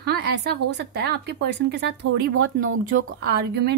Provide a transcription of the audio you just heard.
हाँ, ऐसा हो सकता है आपके पर्सन के साथ थोड़ी बहुत नोकझोंक, आर्ग्यूमेंट।